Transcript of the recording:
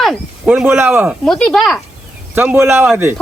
કોણ બોલાવે? મોતીભા. ચમ બોલાવા તે?